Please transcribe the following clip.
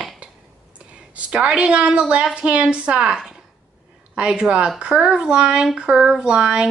Starting on the left-hand side, I draw a curved line, curved line,